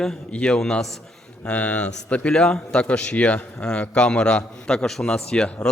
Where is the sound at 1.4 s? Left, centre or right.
Left.